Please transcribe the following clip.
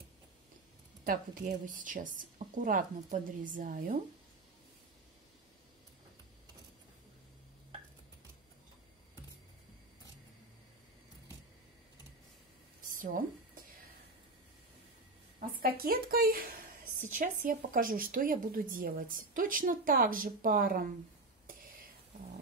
Так вот я его сейчас аккуратно подрезаю. Все. А с кокеткой сейчас я покажу, что я буду делать. Точно так же паром.